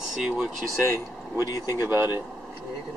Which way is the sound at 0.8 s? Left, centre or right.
Right.